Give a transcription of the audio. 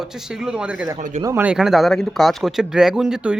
হচ্ছে সেগুলো তোমাদেরকে দেখানোর জন্য। মানে এখানে দাদারা কিন্তু কাজ করছে, ড্রাগন যে তৈরি।